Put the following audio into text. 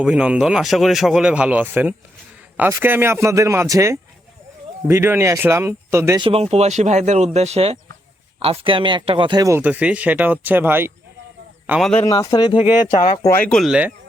অভিনন্দন। আশা করি সকলে ভালো আছেন। আজকে আমি আপনাদের মাঝে ভিডিও নিয়ে আসলাম। তো দেশ এবং প্রবাসী ভাইদের উদ্দেশ্যে আজকে আমি একটা কথাই বলতেছি, সেটা হচ্ছে ভাই, আমাদের নার্সারি থেকে চারা ক্রয় করলে